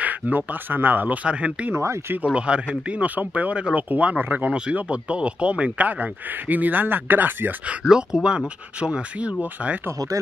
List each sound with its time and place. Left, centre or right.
0.0 s a man's voice: right
1.8 s speech: right
2.2 s a man's voice: right
7.8 s speech: centre